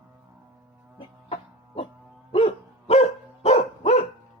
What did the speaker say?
(no speech)